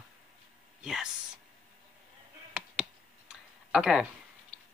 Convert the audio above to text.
Yes. Okay.